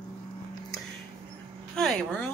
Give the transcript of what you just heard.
Hi world.